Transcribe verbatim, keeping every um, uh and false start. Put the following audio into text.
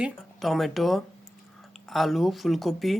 Tomato, আলু, ফুলকপি।